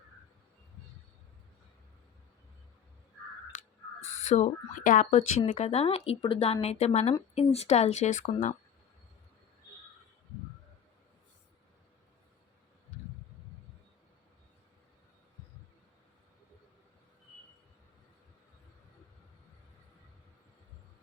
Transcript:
So app వచ్చింది కదా, ఇప్పుడు దాన్ని అయితే మనం ఇన్స్టాల్ చేసుకుందాం.